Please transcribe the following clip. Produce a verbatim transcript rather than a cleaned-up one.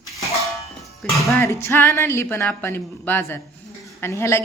कशी भारी छान आणली पण आप्पाने बाजार. आणि ह्याला.